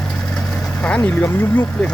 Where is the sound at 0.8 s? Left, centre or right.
Centre.